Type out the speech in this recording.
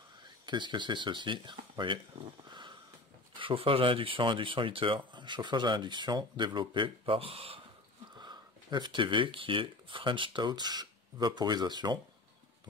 Qu'est-ce que c'est ceci? Vous voyez. Chauffage à induction, induction heater. Chauffage à induction développé par FTV qui est French Touch Vaporisation.